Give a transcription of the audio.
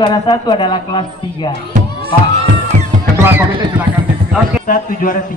Juara 1 adalah kelas 3. Pak Ketua Komite silakan. Oke, 1 juara 3.